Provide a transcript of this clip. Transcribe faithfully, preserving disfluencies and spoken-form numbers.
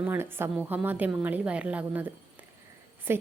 സമൂഹമാധ്യമങ്ങളിൽ വൈറലാകുന്നത്.